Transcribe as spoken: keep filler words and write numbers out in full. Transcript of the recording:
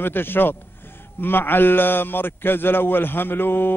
الشوط مع المركز الأول هملول.